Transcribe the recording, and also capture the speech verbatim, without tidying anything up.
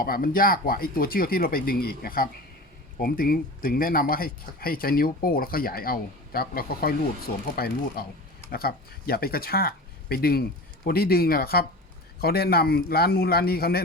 อ่ะมันยากกว่าไอ้ตัวเชือกที่เราไปดึงอีกนะครับ ผมถึงถึงแนะนำว่าให้ให้ใช้นิ้วโป้งแล้วขยายเอาครับแล้วก็ค่อยรูดสวมเข้าไปรูดเอานะครับ อย่าไปกระชากไปดึง คนที่ดึงเนี่ยแหละครับเขาแนะนำร้านนู้นร้านนี้เขาแนะ